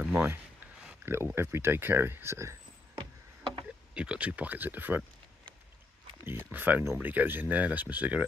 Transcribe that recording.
My little everyday carry. So you've got two pockets at the front. My phone normally goes in there, that's my cigarette.